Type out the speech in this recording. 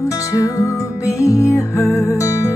To be heard.